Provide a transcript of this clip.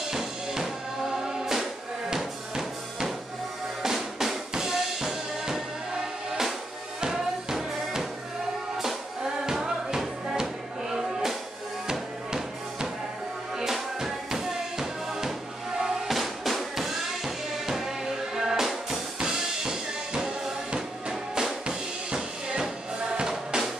Of all these specifications, living in death, you're entitled. And I'm here right now. I'm entitled. Keep your love.